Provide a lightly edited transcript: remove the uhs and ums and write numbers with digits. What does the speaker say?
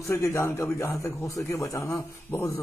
दूसरे की जान का भी जहाँ तक हो सके बचाना बहुत।